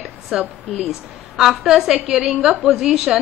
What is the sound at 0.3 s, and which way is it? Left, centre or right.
A woman's voice, centre.